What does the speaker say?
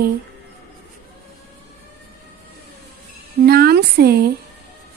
नाम से।